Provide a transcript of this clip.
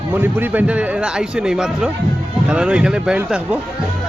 মণিপুরি ব্যান্ডের এরা আইসে নেই মাত্র, তারা ওইখানে ব্যান্ড থাকবো।